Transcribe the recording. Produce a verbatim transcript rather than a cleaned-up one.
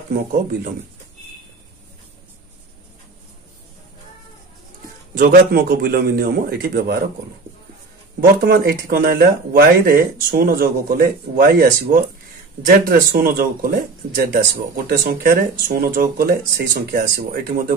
ବିଲୋମୀ, ଯୋଗାତ୍ମକ ବିଲୋମୀ ନିୟମ ଏଠି ବ୍ୟବହାର କଲୁ। ବର୍ତ୍ତମାନ ଏଠି କଣ ହେଲା? ୱାଇ ରେ ଶୂନ ଯୋଗ କଲେ ୱାଇ ଆସିବ, ଜେଡ୍ ରେ ଶୂନ ଯୋଗ କଲେ ଜେଡ୍ ଆସିବ। ଗୋଟେ ସଂଖ୍ୟାରେ ଶୂନ ଯୋଗ କଲେ ସେଇ ସଂଖ୍ୟା ଆସିବ। ଏଠି ମଧ୍ୟ।